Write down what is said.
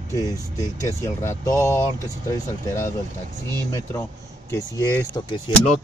Que si el ratón, que si traes alterado el taxímetro, que si esto, que si el otro.